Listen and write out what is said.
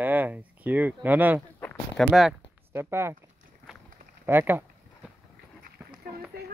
Yeah, he's cute. No, no. Come back. Step back. Back up. He's coming to say hi.